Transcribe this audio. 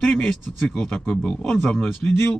3 месяца цикл такой был. Он за мной следил.